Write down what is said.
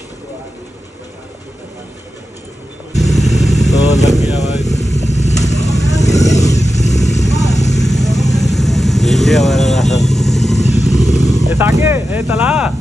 तो लग गया भाई, देखिए हमारा ए साके, ए तला।